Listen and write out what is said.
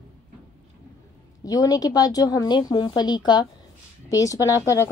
ये होने के बाद जो हमने मूंगफली का पेस्ट बनाकर रखा।